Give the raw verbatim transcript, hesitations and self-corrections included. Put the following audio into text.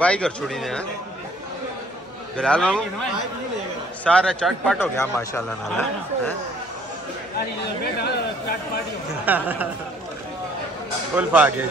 भाई घर छोड़ी ने बिलाल मामू सारा चटपट हो गया माशाअल्लाह नाल। उल्फा आ गया।